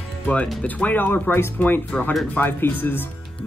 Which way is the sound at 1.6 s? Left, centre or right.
Left.